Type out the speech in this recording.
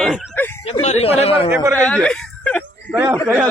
એકવાર એકવાર કહી દો. કયા કયા?